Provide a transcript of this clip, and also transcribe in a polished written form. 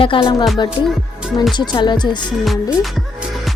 ఎండాకాలం కాబట్టి మంచి చలవ చేస్తుందండి.